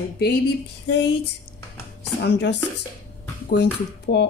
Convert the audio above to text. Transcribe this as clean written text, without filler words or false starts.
Baby plate. So I'm just going to pour.